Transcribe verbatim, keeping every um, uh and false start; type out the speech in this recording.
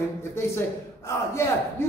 If they say, oh yeah, you